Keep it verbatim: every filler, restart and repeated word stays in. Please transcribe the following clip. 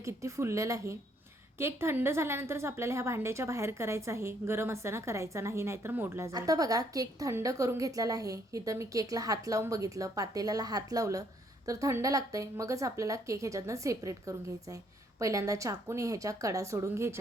किती फुललेला आहे. केक थंड झाल्यानंतरच आपल्याला ह्या भांड्याच्या बाहेर करायचा आहे, गरम असताना करायचा नाही, नाहीतर मोडला जाईल. आता बघा केक थंड करून घेतलेला आहे. इथं मी केकला हात लावून बघितलं, पातेल्याला हात लावलं तर थंड लागतंय, मगच आपल्याला केक ह्याच्यातनं सेपरेट करून घ्यायचा आहे. पहिल्यांदा चाकूने ह्याच्या कडा सोडून घ्यायच्या.